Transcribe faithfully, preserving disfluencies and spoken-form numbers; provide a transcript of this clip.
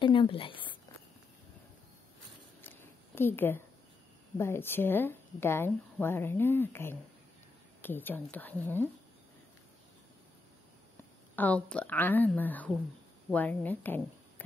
Enam belas. Tiga. Baca dan warnakan. Okey, contohnya at'amahum, warnakan.